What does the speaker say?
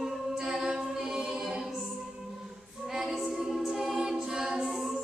Den of thieves, and it's contagious.